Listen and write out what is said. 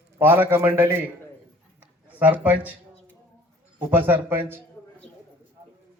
పాలక మండలి సర్పంచ్, ఉప సర్పంచ్.